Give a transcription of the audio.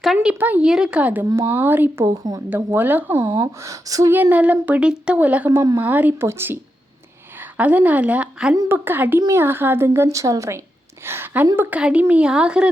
கண்டிப்பாக இருக்காது, மாறி போகும். இந்த உலகம் சுயநலம் பிடித்த உலகமாக மாறி போச்சு. அதனால் அன்புக்கு அடிமை ஆகாதுங்கன்னு சொல்கிறேன். அன்புக்கு அடிமை ஆகிறது.